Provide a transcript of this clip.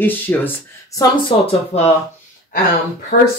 Issues, some sort of a person.